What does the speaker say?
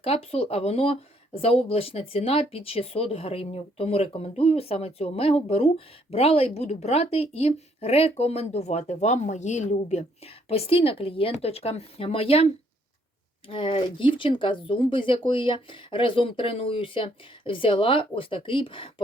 Капсул, а воно заоблачна ціна під 600 гривень. Тому рекомендую саме цю омегу, беру, брала і буду брати і рекомендувати вам, мої любі. Постійна клієнточка, моя дівчинка з зумби, з якою я разом тренуюся, взяла ось такий.